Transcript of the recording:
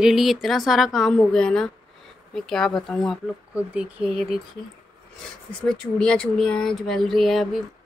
मेरे लिए इतना सारा काम हो गया है ना, मैं क्या बताऊँ, आप लोग खुद देखिए। ये देखिए, इसमें चूड़ियाँ चूड़ियाँ हैं, ज्वेलरी है। अभी।